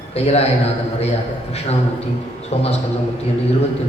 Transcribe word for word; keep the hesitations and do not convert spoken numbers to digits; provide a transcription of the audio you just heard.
கைலாயநாதன் வரையாக தட்சிணாமூர்த்தி, சோமாஸ்கந்தமூர்த்தி என்று இருபத்தி.